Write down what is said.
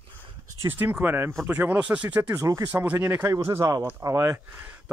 S čistým kmenem, protože ono se sice ty shluky samozřejmě nechají ořezávat, ale